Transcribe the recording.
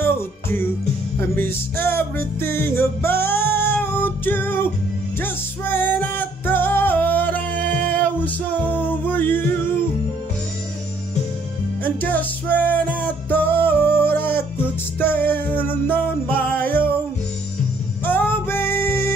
You. I miss everything about you. Just when I thought I was over you, and just when I thought I could stand on my own, oh baby.